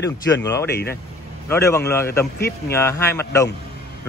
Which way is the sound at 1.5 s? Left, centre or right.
Centre.